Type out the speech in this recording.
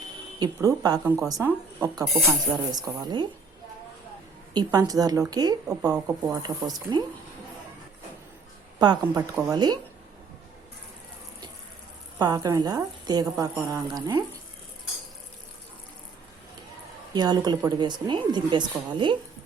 ఇప్పుడు పాకం కోసం ఒక కప్పు పంచదార వేసుకోవాలి. ఈ పంచదారలోకి ఒక పావు కప్పు వాటర్ పోసుకుని పాకం పట్టుకోవాలి. పాకం ఇలా తీగ పాకం రాగానే యాలకుల పొడి వేసుకుని దింపేసుకోవాలి.